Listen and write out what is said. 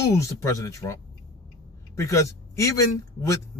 Lose to President Trump, because even with